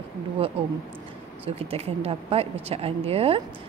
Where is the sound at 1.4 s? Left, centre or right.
Right.